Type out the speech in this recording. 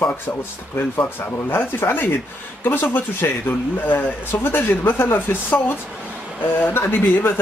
الفاكس أو تستقبل الفاكس عبر الهاتف. عليه كما سوف تشاهدون، سوف تجد مثلا في الصوت، نعني به.